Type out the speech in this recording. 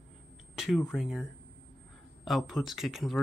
Two ringer. Outputs get converted.